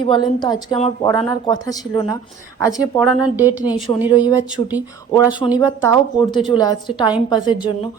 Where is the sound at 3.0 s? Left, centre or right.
Centre.